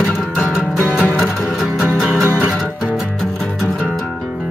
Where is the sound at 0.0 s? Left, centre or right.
Centre.